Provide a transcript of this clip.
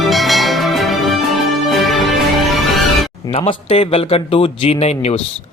నమస్తే, welcome to G9 news.